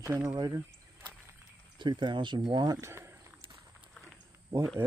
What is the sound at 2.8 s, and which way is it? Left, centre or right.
Speech, right.